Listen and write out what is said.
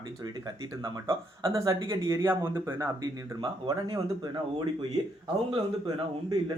அப்படின்னு சொல்லிட்டு கத்திட்டு இருந்தா மட்டும் அந்த சர்டிஃபிகேட் எரியாம வந்து பார்த்தீங்கன்னா அப்படி நின்றுமா. உடனே வந்து பார்த்தீங்கன்னா ஓடி போய் அவங்கள வந்து பார்த்தீங்கன்னா உண்டு இல்லைன்னு.